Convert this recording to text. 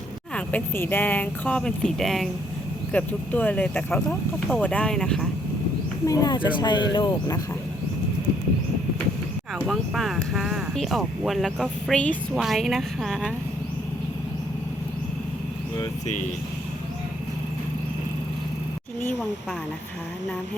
หางเป็นสีแดง ข้อเป็นสีแดงเกือบทุกตัวเลย แต่เขาก็โตได้นะคะ ไม่น่าจะใช่โรคนะคะ ขาววังป่าค่ะ ที่ออกอวนแล้วก็ฟรีซไว้นะคะ เบอร์ 4 ที่นี่วังป่านะคะ น้ำแห้ง